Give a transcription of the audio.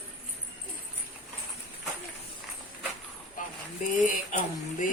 അമ്പേ അമ്പേ.